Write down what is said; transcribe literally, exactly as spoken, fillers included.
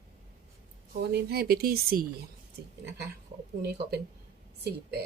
ขอเน้นให้ไปที่สี่สี่นะคะ ขอพรุ่งนี้ขอเป็น สี่แปด